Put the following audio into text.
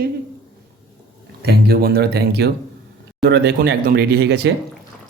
Thank you বন্ধুরা, thank you. বন্ধুরা দেখুন একদম রেডি হয়ে গেছে।